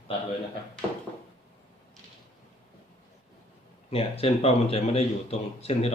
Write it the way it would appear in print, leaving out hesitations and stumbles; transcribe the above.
ตัดเลยนะครับ เนี่ยเส้นเป้ามันจะไม่ได้อยู่ตรงเส้นที่